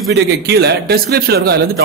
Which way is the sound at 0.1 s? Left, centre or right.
Right.